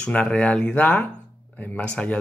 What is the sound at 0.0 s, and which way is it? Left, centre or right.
Speech, centre.